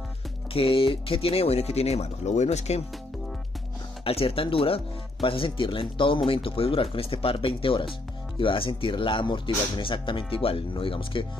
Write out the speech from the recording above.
¿Qué tiene de bueno y qué tiene de malo? Lo bueno es que al ser tan dura vas a sentirla en todo momento. Puedes durar con este par 20 horas y vas a sentir la amortiguación exactamente igual. No digamos que